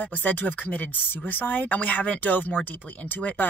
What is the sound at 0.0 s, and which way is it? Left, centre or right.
Speech, left.